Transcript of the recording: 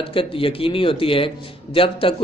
यकीनी होती है जब तक।